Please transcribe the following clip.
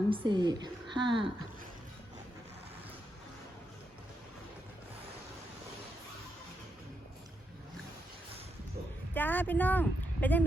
สี่ ห้า จ้าพี่น้อง เป็นจั่ง